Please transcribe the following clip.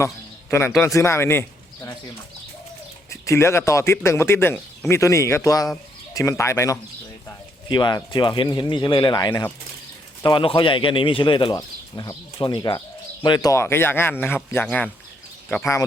เนาะตัวนั้นซื้อมาไหมนี่ ตัวนั้นซื้อมา ที่เหลือก็ต่อติดดึงบ่ติดดึงมีตัวนี้กับตัวที่มันตายไปเนาะ ตัวที่ตาย ที่ว่าเห็นมีเฉลยหลายๆนะครับ แต่ว่านกเขาใหญ่แกนี่มีเฉลยตลอดนะครับ ช่วงนี้ก็ไม่ได้ต่อก็อยากงานนะครับ อยากงานก็พามา